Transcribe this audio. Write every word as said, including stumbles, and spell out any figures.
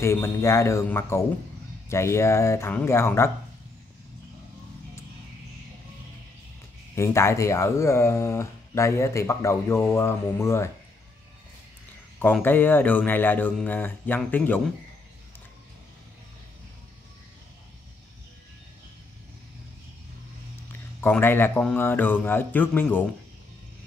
Thì mình ra đường mặt cũ, chạy thẳng ra Hòn Đất. Hiện tại thì ở đây thì bắt đầu vô mùa mưa rồi. Còn cái đường này là đường Văn Tiến Dũng. Còn đây là con đường ở trước miếng ruộng.